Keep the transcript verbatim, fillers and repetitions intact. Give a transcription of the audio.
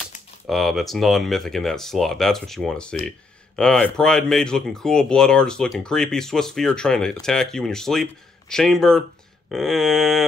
Uh, that's non-mythic in that slot. That's what you want to see. All right, Pride Mage looking cool. Blood Artist looking creepy. Swift Sphere trying to attack you in your sleep. Chamber. Eh,